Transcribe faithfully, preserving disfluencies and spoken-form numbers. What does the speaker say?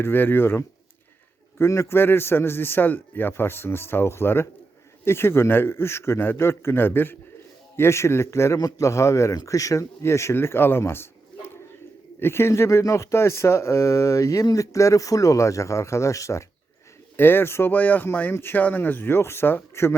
Veriyorum. Günlük verirseniz ishal yaparsınız tavukları. İki güne, üç güne, dört güne bir yeşillikleri mutlaka verin. Kışın yeşillik alamaz. İkinci bir noktaysa e, yemlikleri full olacak arkadaşlar. Eğer soba yakma imkanınız yoksa küme